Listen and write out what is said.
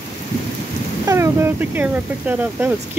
I don't know if the camera picked that up. That was cute.